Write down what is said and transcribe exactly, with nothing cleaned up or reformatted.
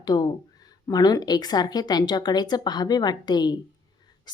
म्हणून एकसारखे त्यांच्याकडेच पाहावे वाटते.